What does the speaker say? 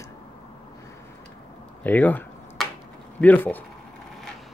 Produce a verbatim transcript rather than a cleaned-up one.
There you go. Beautiful.